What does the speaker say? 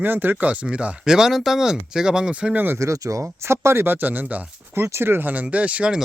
될 것 같습니다. 매반은 땅은 제가 방금 설명을 드렸죠. 삿발이 받지 않는다. 굴취를 하는데 시간이